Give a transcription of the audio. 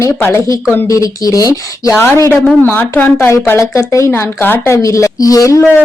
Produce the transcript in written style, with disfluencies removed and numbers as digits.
பழகிக் கொண்டிருக்கிறேன். யாரிடமும் மாற்றான் தாய் பழக்கத்தை நான் காட்டவில்லை. எல்லோரும்.